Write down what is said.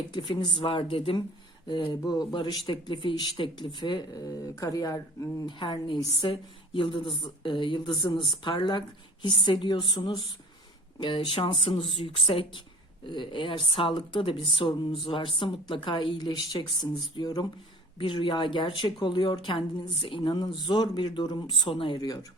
Teklifiniz var dedim. Bu barış teklifi, iş teklifi, kariyer her neyse yıldızınız parlak hissediyorsunuz. Şansınız yüksek. Eğer sağlıkta da bir sorununuz varsa mutlaka iyileşeceksiniz diyorum. Bir rüya gerçek oluyor. Kendinize inanın, zor bir durum sona eriyor.